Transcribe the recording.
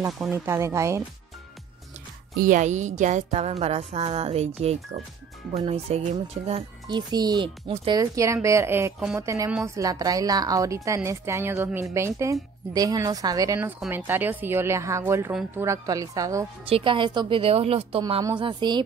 La cunita de Gael. Y ahí ya estaba embarazada de Jacob. Bueno, y seguimos, chicas. Y si ustedes quieren ver cómo tenemos la traila ahorita en este año 2020, déjenlo saber en los comentarios y yo les hago el room tour actualizado. Chicas, estos videos los tomamos así.